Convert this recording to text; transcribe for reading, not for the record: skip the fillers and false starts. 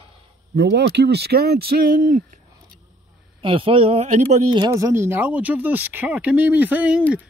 Milwaukee, Wisconsin. If anybody has any knowledge of this cockamamie thing,